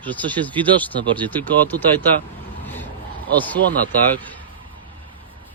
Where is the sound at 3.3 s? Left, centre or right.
Centre.